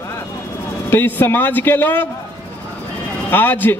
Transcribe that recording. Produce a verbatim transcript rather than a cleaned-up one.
तो इस समाज के लोग आज।